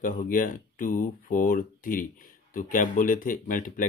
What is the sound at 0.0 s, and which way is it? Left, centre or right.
Speech, left.